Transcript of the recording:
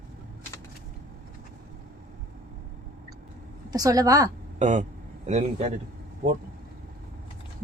இப்போ சொல்லவா? ஆ, நில்லுங்க, கேட்டுட்டு போட்டு.